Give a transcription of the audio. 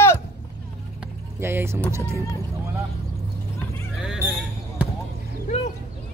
Ya hizo mucho tiempo.